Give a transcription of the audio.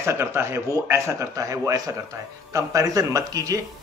ऐसा करता है, वो ऐसा करता है, वो ऐसा करता है। कंपैरिजन मत कीजिए।